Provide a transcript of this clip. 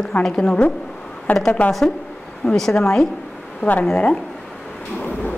കാണിക്കുന്നുള്ളൂ. അടുത്ത ക്ലാസ്സിൽ വിശദമായി പറഞ്ഞു തരാം.